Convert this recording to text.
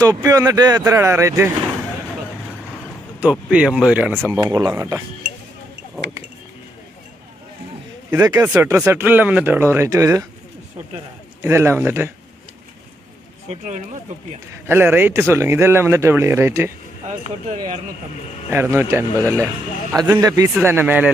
തൊപ്പി വന്നിട്ട് എത്രയാണ് റേറ്റ്? തൊപ്പി 80 രൂപയാണ്. സംഭവം കൊള്ളാം കേട്ടോ. ഓക്കെ, ഇതൊക്കെ സ്വെറ്ററെല്ലാം വന്നിട്ട് എവിടെ റേറ്റ് വരും? ഇതെല്ലാം വന്നിട്ട് അല്ല, റേറ്റ് சொல்லுங்க. ഇതെല്ലാം വന്നിട്ട് എവിടെ റേറ്റ്? 250 അല്ലേ? അതിന്റെ പീസ് തന്നെ മേലെ.